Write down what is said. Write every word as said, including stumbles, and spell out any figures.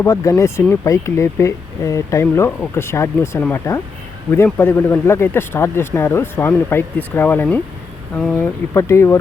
హైదరాబాద్ గణేషుని పైకి లేపే ఏ, టైంలో ఒక షార్ట్ న్యూస్ అనమాట. ఉదయం పదకొండు గంటలకైతే స్టార్ట్ చేసినారు స్వామిని పైకి తీసుకురావాలని. ఆ, ఇప్పటి వరకు.